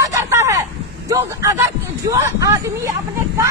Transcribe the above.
करता है। जो आदमी अपने।